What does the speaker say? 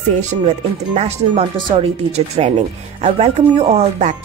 With International Montessori Teacher Training. I welcome you all back.